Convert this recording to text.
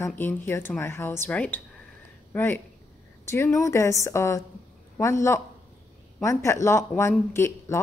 Come in here to my house, right? Right. Do you know there's a one lock, one padlock, one gate lock?